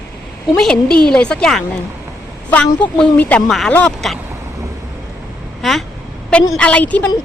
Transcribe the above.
กูไม่เห็นดีเลยสักอย่างหนึ่ง ฟังพวกมึงมีแต่หมารอบกัด ฮะเป็นอะไรที่มัน